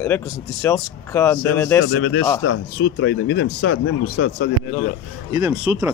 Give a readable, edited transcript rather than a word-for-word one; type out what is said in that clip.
Rekao sam ti Selska 90. Selska 90, sutra idem. Idem sad, ne mogu sad, sad je nedjelja. Idem sutra.